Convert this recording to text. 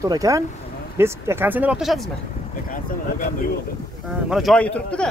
Ekan. Biz konditsioner olib tashladingizmi? Konditsioner olganmi yo'q. Mana joyi turibdi-da.